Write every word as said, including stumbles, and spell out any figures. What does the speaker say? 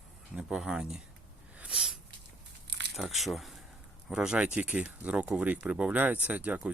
Непогані. Так що врожай тільки з року в рік прибавляється. Дякую.